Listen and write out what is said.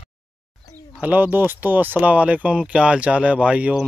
Hello दोस्तों, अस्सलाम वालेकुम। क्या हाल चाल है भाइयों?